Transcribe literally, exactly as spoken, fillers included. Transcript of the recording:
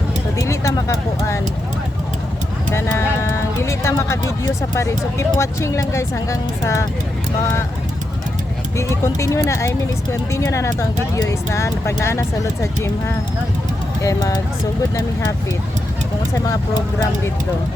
So dili ta makakuan kanang dili ta maka-video sa parade. So keep watching lang guys hanggang sa ma di i-continue na, I mean is continue na nato ang video is na pag naa na sulod sa gym ha. Kay magsugod na mi hapit kung sa mga program dito.